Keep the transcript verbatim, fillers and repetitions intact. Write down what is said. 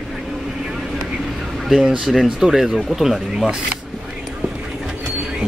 電子レンジと冷蔵庫となります。